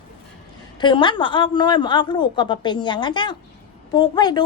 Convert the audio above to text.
เถิงมันบ่ออกหน่วยบ่ออกลูกก็บ่เป๋นหยังนะเจ้า ปลูกไว้ดู